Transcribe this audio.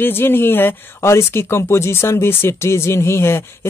ही है और इसकी कंपोजिशन भी सिट्रीजिन ही है।